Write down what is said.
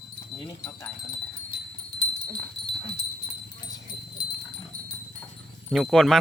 นี่ เอาไก่เขานี่ อยู่ก้นมา